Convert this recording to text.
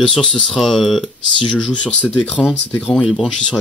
Bien sûr, ce sera si je joue sur cet écran il est branché sur la